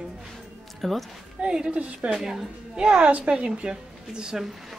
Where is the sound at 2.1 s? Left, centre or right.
Centre.